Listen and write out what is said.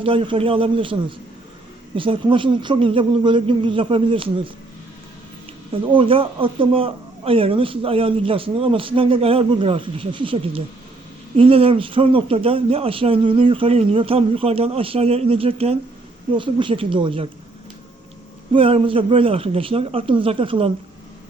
Daha yukarıya alabilirsiniz. Mesela kumaşınız çok ince, bunu böyle dümdüz yapabilirsiniz. Yani orada atlama ayarını siz ayarlayacaksınız ama standart ayar budur arkadaşlar, şu şekilde. İğnelerimiz kör noktada ne aşağı iniyor ne yukarı iniyor. Tam yukarıdan aşağıya inecekken burası bu şekilde olacak. Bu ayarımız da böyle arkadaşlar. Aklınıza takılan